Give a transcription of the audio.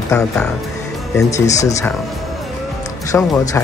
到达延吉市场。生活材。